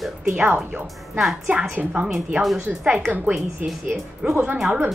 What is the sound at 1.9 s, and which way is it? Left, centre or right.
Speech, centre.